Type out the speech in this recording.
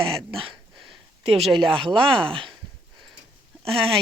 Ти вже лягла. Ай.